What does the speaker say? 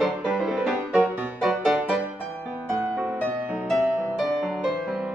(no speech)